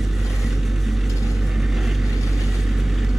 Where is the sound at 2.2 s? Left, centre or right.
Left.